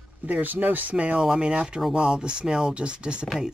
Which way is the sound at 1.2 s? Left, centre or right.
Right.